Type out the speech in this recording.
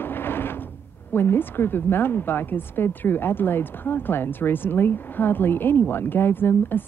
When this group of mountain bikers sped through Adelaide's parklands recently, hardly anyone gave them a